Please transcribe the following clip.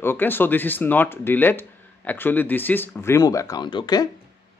Okay, so this is not delete, actually this is remove account. Okay.